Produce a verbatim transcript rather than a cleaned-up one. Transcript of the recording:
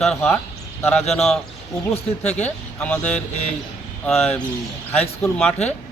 হয়, তারা যেন উপস্থিত থেকে আমাদের এই হাই স্কুল মাঠে।